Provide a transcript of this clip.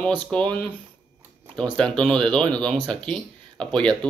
Vamos con, entonces está en tono de do y nos vamos aquí, apoyatura.